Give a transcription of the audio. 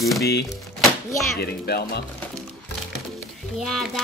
Scooby. Yeah. Getting Velma. Yeah.